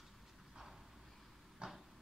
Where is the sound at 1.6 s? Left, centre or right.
Right.